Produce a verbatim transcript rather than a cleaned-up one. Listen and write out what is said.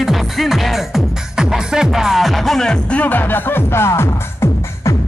Kinder, Josefa Lagunes, viuda de Acosta.